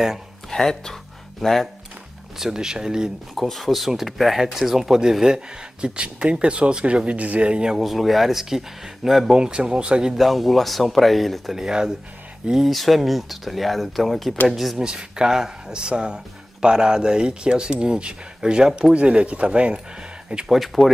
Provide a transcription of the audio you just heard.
Reto, né? Se eu deixar ele como se fosse um tripé reto, vocês vão poder ver que tem pessoas que eu já ouvi dizer aí em alguns lugares que não é bom, que você não consegue dar angulação pra ele, tá ligado? E isso é mito, tá ligado? Então aqui pra desmistificar essa parada aí, que é o seguinte, eu já pus ele aqui, tá vendo? A gente pode pôr